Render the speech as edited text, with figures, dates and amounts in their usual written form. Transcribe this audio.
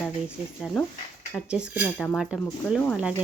వేసేసాను. కట్ చేసుకున్న టమాటా ముక్కలు అలాగే.